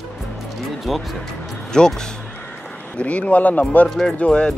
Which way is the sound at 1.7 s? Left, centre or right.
Centre.